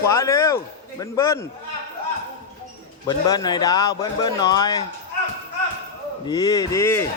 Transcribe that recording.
ขวาเร็ว เบิ้ลเบิ้ล เบิ้ลเบิ้ลหน่อยดาว เบิ้ลเบิ้ลหน่อย ดีดี